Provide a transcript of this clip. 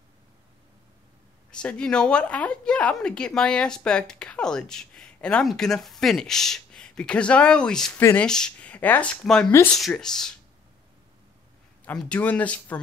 I said, you know what? I'm going to get my ass back to college, and I'm going to finish. Because I always finish. Ask my mistress. I'm doing this for